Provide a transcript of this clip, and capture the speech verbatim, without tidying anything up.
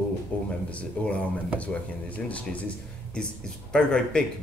All, all members, all our members working in these industries is, is, is very, very big.